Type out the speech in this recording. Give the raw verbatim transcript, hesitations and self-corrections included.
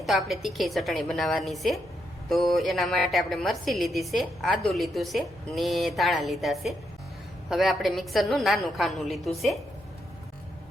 તો આપણે તીખી ચટણી બનાવવાની છે. તો એના માટે આપણે મરચી લીધી છે, આદુ લીધું છે ને ધાણા લીધા છે. હવે આપણે મિક્સરનું નાનું ખાનું લીધું છે.